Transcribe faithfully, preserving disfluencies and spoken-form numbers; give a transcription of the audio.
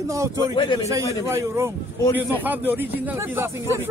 No authority to say it's right or wrong. He don't have the original, he doesn't speak.